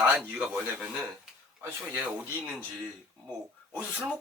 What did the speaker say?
안 이유가 뭐냐면은, 아니, 씨발 얘 어디 있는지, 뭐 어디서 술 먹고.